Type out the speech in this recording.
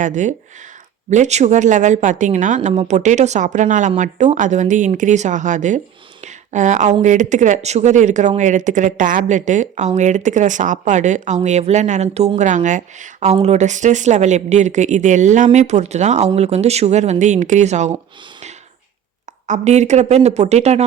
Blood sugar level பார்த்திங்கன்னா நம்ம potato சாப்பிட்றனால மட்டும் அது வந்து இன்க்ரீஸ் ஆகாது. அவங்க எடுத்துக்கிற சுகர் இருக்கிறவங்க எடுத்துக்கிற டேப்லெட்டு, அவங்க எடுத்துக்கிற சாப்பாடு, அவங்க எவ்வளோ நேரம் தூங்குறாங்க, அவங்களோட ஸ்ட்ரெஸ் லெவல் எப்படி இருக்குது, இது எல்லாமே பொறுத்து தான் அவங்களுக்கு வந்து சுகர் வந்து இன்க்ரீஸ் ஆகும். அப்படி இருக்கிறப்ப இந்த பொட்டேட்டோனால.